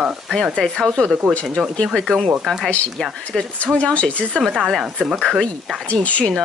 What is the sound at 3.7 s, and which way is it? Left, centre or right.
Speech, left.